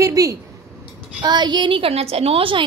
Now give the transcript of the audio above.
फिर भी ये नहीं करना चाहिए। नो।